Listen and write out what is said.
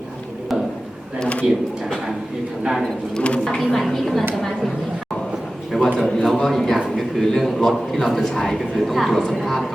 ได้รับเกียรติจากทางฮอนด้าเนี่ยมาร่วม ปีใหม่ที่กำลังจะมาถึงนี้ค่ะ ไม่ว่าจะแล้วก็อีกอย่างก็คือเรื่องรถที่เราจะใช้ก็คือต้องตรวจสภาพ